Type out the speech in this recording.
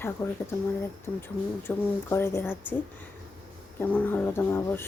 ঠাকুরকে তোমাদের একদম ঝুম ঝুম করে দেখাচ্ছি। কেমন হলো তোমরা অবশ্যই।